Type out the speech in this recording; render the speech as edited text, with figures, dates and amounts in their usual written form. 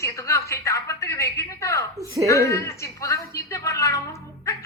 তোকে সেই তারপর থেকে দেখিনি তো। সেই। প্রথমে চিনতে পারলাম না, আমার মুখটা।